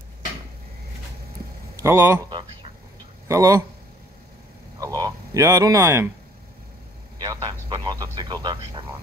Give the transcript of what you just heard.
Halo? Halo? Halo? Jā, runājam. Jautājums par motociklu dakšu remontu.